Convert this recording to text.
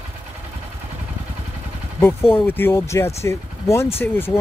Before, with the old jets, once it was